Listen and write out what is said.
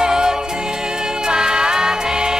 To my hand.